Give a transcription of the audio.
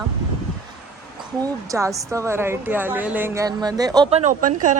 खूप जास्त व्हरायटी आली आहे लेहंग्यांमध्ये. ओपन ओपन करा.